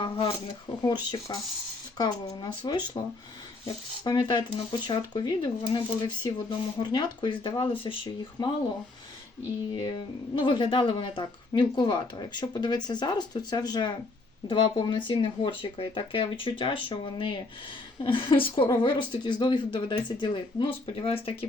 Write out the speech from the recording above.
Гарних горщика з кавою у нас вийшло. Як пам'ятаєте, на початку відео вони були всі в одному горнятку і здавалося, що їх мало. І, ну, виглядали вони так мілкувато. Якщо подивитися зараз, то це вже два повноцінних горщика. І таке відчуття, що вони скоро виростуть і знову їх доведеться ділити. Ну, сподіваюсь, так і